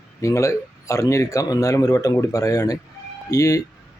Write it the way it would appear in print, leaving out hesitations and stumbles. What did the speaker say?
നിങ്ങൾ അറിഞ്ഞിരിക്കാം, എന്നാലും ഒരു വട്ടം കൂടി പറയുകയാണ്. ഈ